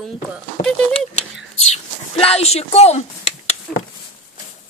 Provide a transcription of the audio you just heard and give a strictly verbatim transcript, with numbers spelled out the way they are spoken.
Donker. Kijk, kijk, kijk. Pluisje, kom!